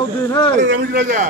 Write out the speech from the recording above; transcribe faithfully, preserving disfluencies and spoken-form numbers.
Ramiz Raja.